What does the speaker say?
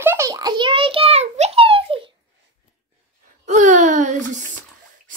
Okay, here I go. Whee! Ugh, this is